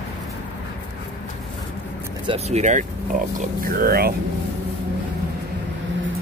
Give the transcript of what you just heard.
What's up, sweetheart? Oh, good girl.